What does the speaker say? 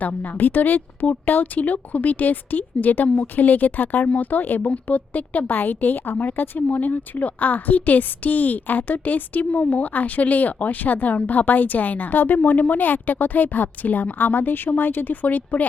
না। ভিতরের পুরটাও ছিল খুবই টেস্টি, যেটা মুখে লেগে থাকার মতো, এবং প্রত্যেকটা বাইটেই আমার কাছে মনে হচ্ছিল আহ কি টেস্টি, এত টেস্টি মোমো, আসলে অসাধারণ, ভাবাই যায় না। তবে মনে মনে একটা কথাই ভাবছিলাম, আমাদের সময় যদি ফরিদপুরে